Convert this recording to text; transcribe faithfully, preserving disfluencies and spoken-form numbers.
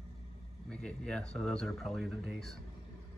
Make it, yeah, so those are probably the days.